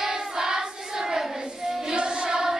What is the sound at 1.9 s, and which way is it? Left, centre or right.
Music, right.